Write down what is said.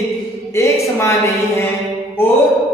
एक समान नहीं है और।